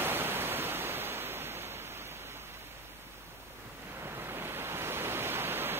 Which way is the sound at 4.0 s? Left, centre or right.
Right.